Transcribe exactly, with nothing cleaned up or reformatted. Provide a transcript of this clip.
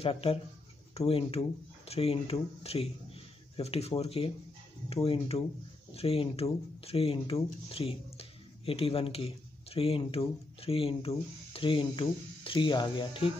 Factor two into three into three fifty four k two into three into three into three eighty one k three into three into three into three आ गया, ठीक।